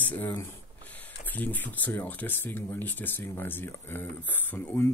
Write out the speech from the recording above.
Fliegen Flugzeuge auch deswegen, weil nicht deswegen, weil sie von uns.